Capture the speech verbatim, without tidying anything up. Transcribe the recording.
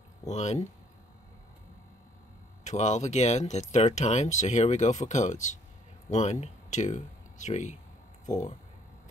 one, twelve again, the third time. So here we go for codes. one, two, three, four,